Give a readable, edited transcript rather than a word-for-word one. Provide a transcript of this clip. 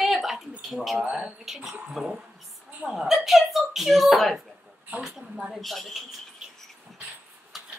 But I think the Ken cuter. The Ken cuter. No, Lisa. The Ken so cute. Lisa is better. I always tell my mother and father Ken so cute.